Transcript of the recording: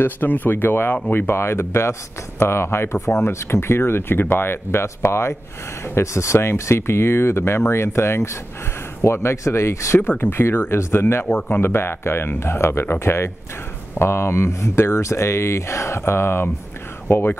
Systems, we go out and we buy the best high-performance computer that you could buy at Best Buy. It's the same CPU, the memory and things. What makes it a supercomputer is the network on the back end of it, okay? There's a what we